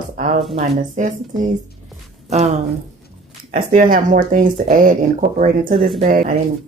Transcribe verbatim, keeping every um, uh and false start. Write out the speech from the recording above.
All of my necessities. Um, I still have more things to add and incorporate into this bag. I didn't.